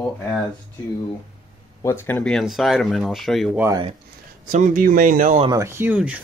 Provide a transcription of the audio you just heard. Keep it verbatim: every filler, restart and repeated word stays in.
As to what's gonna be inside them, and I'll show you why. Some of you may know I'm a huge